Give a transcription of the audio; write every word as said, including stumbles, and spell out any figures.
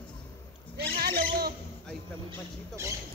Déjalo vos. Ahí está muy pachito vos.